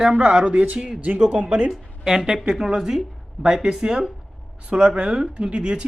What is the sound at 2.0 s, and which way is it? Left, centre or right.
A woman's voice, centre.